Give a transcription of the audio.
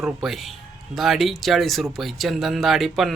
रुपये, दाढी 40 रुपये, चंदन दाढी 50.